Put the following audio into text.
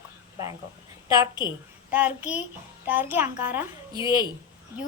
Bangkok. Turkey. Turkey Ankara. UAE.